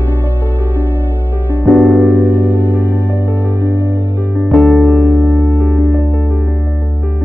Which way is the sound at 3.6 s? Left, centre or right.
Right.